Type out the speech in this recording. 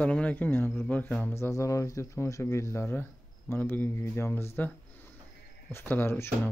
Assalomu alaykum, yana bir bor kanalimiz a'zolari, YouTube tomoshabinlari. Mana bugungi videomizda ustalar uchun.